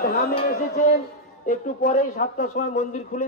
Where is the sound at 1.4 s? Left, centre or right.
Left.